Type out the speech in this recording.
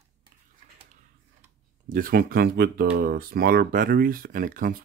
This one comes with the smaller batteries, and it comes